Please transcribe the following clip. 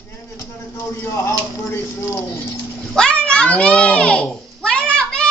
Santa's gonna go to your house pretty soon. What about me? What about me?